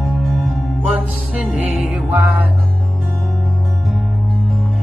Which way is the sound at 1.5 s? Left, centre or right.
Right.